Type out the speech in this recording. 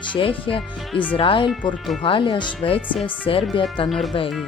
Чехія, Ізраїль, Португалія, Швеція, Сербія та Норвегія.